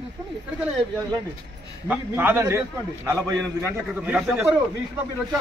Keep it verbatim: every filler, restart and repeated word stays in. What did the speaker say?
ఎక్కడికైనా వెళ్ళండి. కాదండి, నలభై ఎనిమిది గంటల క్రితం మీరు అర్థం చెప్పరు, మీ ఇష్టం మీరు వచ్చారు.